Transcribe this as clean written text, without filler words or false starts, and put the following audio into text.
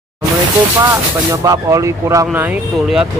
Assalamualaikum Pak, penyebab oli kurang naik tuh lihat tuh.